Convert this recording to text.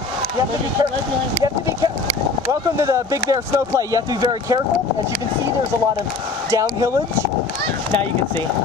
You have to be careful. You have to be careful. Welcome to the Big Bear Snowplay. You have to be very careful. As you can see, there's a lot of downhillage. Now you can see.